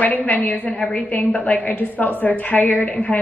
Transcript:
Wedding venues and everything, but like I just felt so tired and kind